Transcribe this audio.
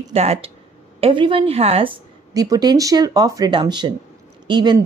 That everyone has the potential of redemption, even.